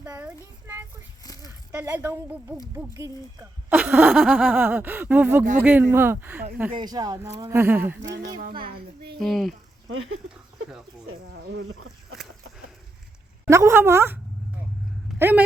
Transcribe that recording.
Borrow this, Marcos. Talagang bubugbugin ka. Bubugbugin mo. Oh, hindi siya. Bingi pa. Bingi pa. Sira ulo. Nakuha mo? Ay, may